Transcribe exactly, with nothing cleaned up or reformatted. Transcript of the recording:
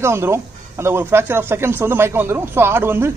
வந்துடும். அந்த ஒரு fracture of seconds வந்து மயக்கம் வந்துடும். ஸோ ஆடு வந்து.